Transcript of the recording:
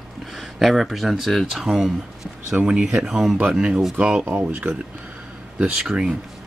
That represents its home. So when you hit home button, it will always go to the screen.